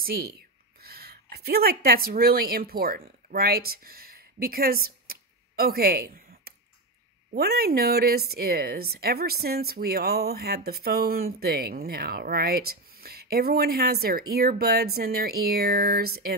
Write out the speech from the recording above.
See. I feel like that's really important, right? Because, okay, what I noticed is ever since we all had the phone thing now, right? Everyone has their earbuds in their ears and